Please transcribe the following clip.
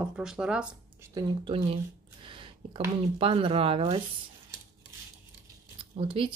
В прошлый раз что-то никому не понравилось. Вот видите.